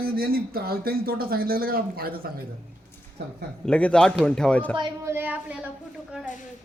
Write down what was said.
यांनी त्यांनी तोटा सांगितलं का आपण फायदा सांगायचा. चल सांग. लगेच आठवण ठेवायचा. मोबाईलमुळे आपल्याला फोटो काढायला मिळतो.